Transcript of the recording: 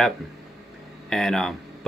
Happen. And